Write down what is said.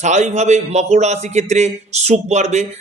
স্বাভাবিকভাবে মকর রাশি ক্ষেত্রে সুখ বাড়বে।